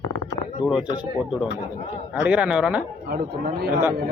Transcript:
దూడ వచ్చేసి పొద్దుడ ఉంది దీనికి. అడిగిరా ఎవరన్నా? అడుగుతున్నాను. ఎంత?